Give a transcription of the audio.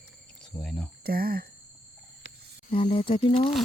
สวยเนาะ จ้า งานแล้วจ้ะพี่น้อง